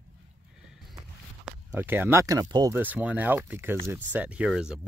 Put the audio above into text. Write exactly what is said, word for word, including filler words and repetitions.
Okay, I'm not gonna pull this one out because it's set here as a